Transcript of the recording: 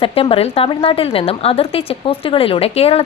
സെപ്റ്റംബറിൽ തമിഴ്നാട്ടിൽ നിന്നും അതിർത്തി ചെക്ക് പോസ്റ്റുകളിലൂടെ കേരള.